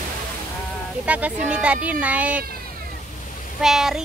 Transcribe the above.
Kita ke sini tadi naik ferry.